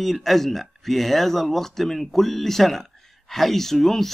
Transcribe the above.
الأزمة في هذا الوقت من كل سنة، حيث ينفق.